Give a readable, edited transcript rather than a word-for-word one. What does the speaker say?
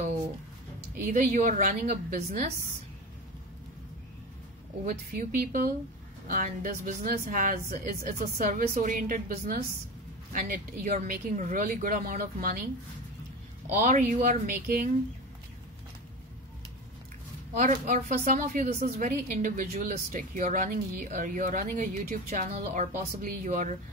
So either you are running a business with few people, and this business it's a service oriented business, and you're making really good amount of money, or you are making, or for some of you this is very individualistic. You're running a YouTube channel, or possibly you are